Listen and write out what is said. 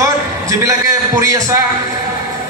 যিবিলাকে পঢ়ি আছা।